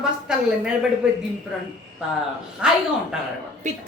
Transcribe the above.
బస్తాల మీద పడిపోయి దింపినంత హాయిగా ఉంటారు అనమాట.